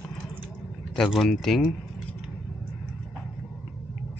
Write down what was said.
Kita gunting.